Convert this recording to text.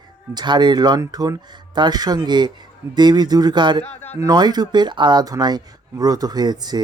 ঝাড়ের লণ্ঠন, তার সঙ্গে দেবী দুর্গার 9 রূপের আরাধনায় ব্রত হয়েছে।